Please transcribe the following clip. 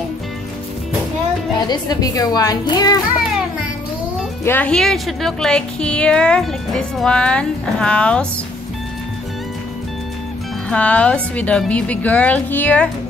Yeah, this is the bigger one here. Mommy. Yeah, here it should look like here, like this one, a house. A house with a baby girl here.